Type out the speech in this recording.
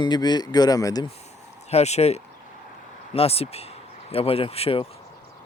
Gibi göremedim. Her şey nasip. Yapacak bir şey yok.